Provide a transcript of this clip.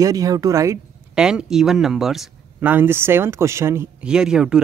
Here you have to write 10 even numbers. Now in the seventh question, here you have to